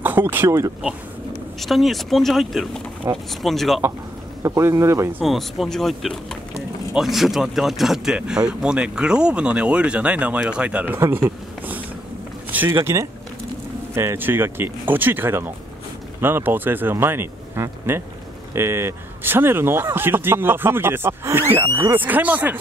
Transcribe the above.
高級オイル。あ、下にスポンジ入ってる。スポンジが。あ、これ塗ればいいんですね。うん、スポンジが入ってる。あ、ちょっと待って待って待って、はい、もうね、グローブのね、オイルじゃない名前が書いてある。何？注意書きね。注意書き。ご注意って書いてあるの。ラナパお使いする前に、ね。シャネルのキルティングは不向きです。いや、使いません。